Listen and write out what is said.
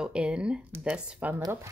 In this fun little